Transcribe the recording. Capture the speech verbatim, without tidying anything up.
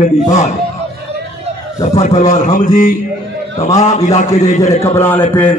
बाद जफर पहलवान हमजी तमाम इलाके दे जेड़े कब्रां वाले पे।